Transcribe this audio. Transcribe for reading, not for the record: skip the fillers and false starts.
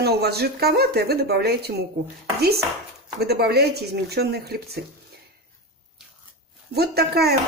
Оно у вас жидковатое, вы добавляете муку. Здесь вы добавляете измельченные хлебцы. Вот такая.